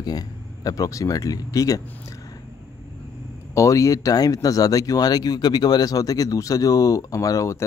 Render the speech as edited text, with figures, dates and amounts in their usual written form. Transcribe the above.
हैं अप्रॉक्सीमेटली, ठीक है। और ये टाइम इतना ज़्यादा क्यों आ रहा है? क्योंकि कभी कभार ऐसा होता है कि दूसरा जो हमारा होता है।